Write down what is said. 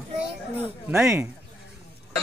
नहीं। नहीं।